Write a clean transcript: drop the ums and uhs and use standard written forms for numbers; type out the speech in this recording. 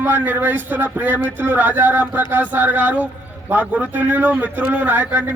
నిర్వహిస్తున్న ప్రియమిత్రులు రాజారాం ప్రకాష్ సార్ గారు, మా గురుతుల్యులు, మిత్రులు, నాయకంటి.